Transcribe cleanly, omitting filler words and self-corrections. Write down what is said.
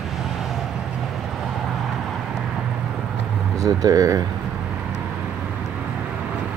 Is it there?